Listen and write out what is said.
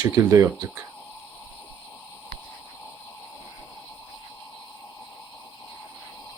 Şekilde yaptık.